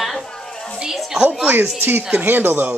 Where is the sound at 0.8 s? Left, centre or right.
Centre.